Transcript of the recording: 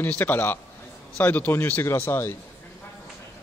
認してから再度投入してください。